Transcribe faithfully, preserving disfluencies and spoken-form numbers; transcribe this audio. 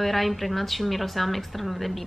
Era impregnat și miroseam extraordinar de bine.